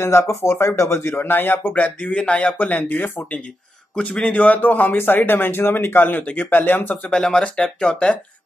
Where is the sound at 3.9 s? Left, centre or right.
Left.